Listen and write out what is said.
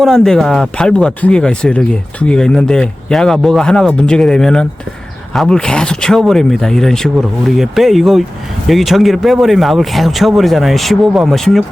한 데가 발브가 두 개가 있어요. 이렇게 두 개가 있는데 야가 뭐가 하나가 문제가 되면은 압을 계속 채워버립니다. 이런 식으로 우리 이게 이거 여기 전기를 빼버리면 압을 계속 채워버리잖아요. 15바 뭐 16바.